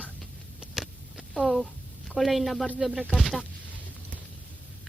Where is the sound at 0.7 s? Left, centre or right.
Centre.